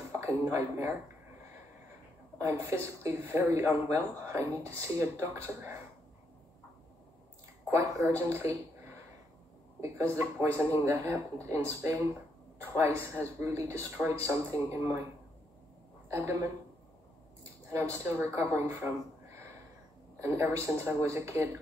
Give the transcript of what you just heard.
Fucking nightmare. I'm physically very unwell. I need to see a doctor quite urgently because the poisoning that happened in Spain twice has really destroyed something in my abdomen that I'm still recovering from. And ever since I was a kid,